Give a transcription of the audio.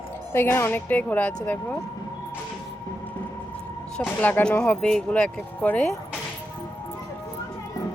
তো এখানে অনেকটাই ঘোড়া আছে দেখো, সব লাগানো হবে এগুলো এক এক করে।